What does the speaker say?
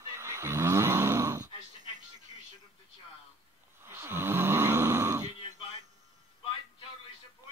They make a decision as to execution of the child. You saw Virginia and Biden. Biden totally supports.